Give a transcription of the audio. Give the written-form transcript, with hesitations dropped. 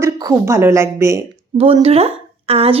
খুব ভালো লাগবে। বন্ধুরা, আজ।